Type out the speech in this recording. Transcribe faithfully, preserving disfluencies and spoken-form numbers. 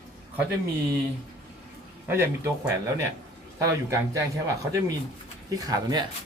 เขาจะมี นอกจากมีตัวแขวนแล้วเนี่ย ถ้าเราอยู่กลางแจ้งใช่ป่ะเขาจะมีที่ขาตัวเนี้ย